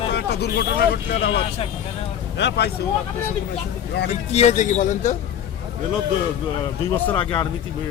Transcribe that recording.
একটা দুর্ঘটনা ঘটলে আর আবার হ্যাঁ পাইছে ও। কি হয়েছে কি বলেন তো? এলো 2 বছর আগে আর্মিতে।